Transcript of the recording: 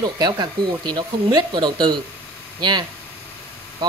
Độ kéo càng cua thì nó không miết vào đầu từ nha.